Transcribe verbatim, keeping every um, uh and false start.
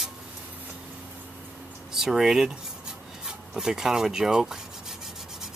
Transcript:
Serrated, but they're kind of a joke.